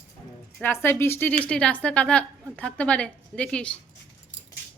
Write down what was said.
রাস্তায় বৃষ্টি টিষ্টি, রাস্তায় কাদা থাকতে পারে, দেখিস।